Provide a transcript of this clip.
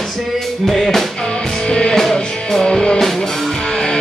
Take me upstairs for a ride.